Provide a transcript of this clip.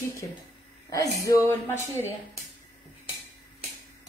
Azul, ma chérie.